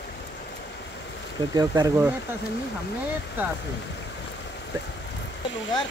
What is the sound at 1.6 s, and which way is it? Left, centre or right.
Speech, centre.